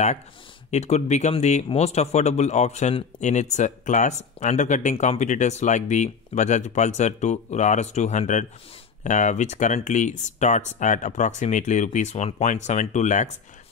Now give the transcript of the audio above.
Lakh. It could become the most affordable option in its class, undercutting competitors like the Bajaj Pulsar 2 RS200, which currently starts at approximately rupees 1.72 lakhs.